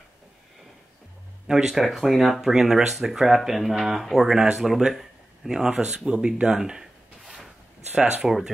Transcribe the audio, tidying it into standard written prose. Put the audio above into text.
Now we just got to clean up, bring in the rest of the crap, and organize a little bit, and the office will be done. Let's fast forward through.